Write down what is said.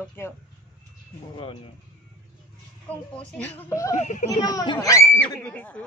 Tokyo. Mura niya. Kung po siya. Ina mo na.